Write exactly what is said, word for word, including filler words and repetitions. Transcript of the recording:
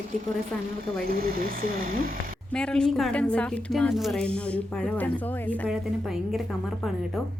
എത്തി കുറേ സാധനങ്ങളൊക്കെ വഴിയിൽ ഉപേക്ഷിച്ച് കളഞ്ഞു. ഈ കാണുന്നത് കിറ്റൻ എന്ന് പറയുന്ന ഒരു പഴമാണ്. ഈ പഴത്തിന് ഭയങ്കര കമർപ്പാണ് കേട്ടോ.